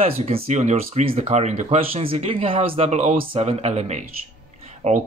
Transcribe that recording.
As you can see on your screens, the car in the question is a Glickenhaus 007 LMH. All